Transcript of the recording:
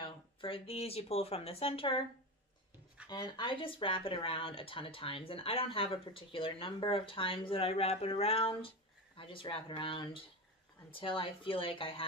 For these, you pull from the center, and I just wrap it around a ton of times, and I don't have a particular number of times that I wrap it around. I just wrap it around until I feel like I